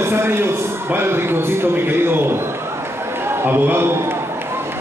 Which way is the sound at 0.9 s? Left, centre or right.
Right.